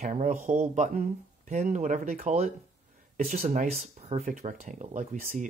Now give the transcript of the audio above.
Camera hole button pin, whatever they call it. It's just a nice, perfect rectangle like we see